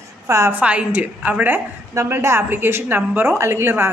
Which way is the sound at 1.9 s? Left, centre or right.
Right.